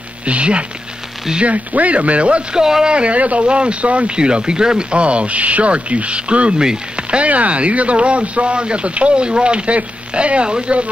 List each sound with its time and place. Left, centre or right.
0.2 s speech: right
1.4 s speech: right
2.5 s speech: right
2.9 s speech: right
3.2 s speech: right
3.4 s speech: right
4.1 s speech: right
4.9 s speech: right
7.0 s a sound: right
7.2 s speech: right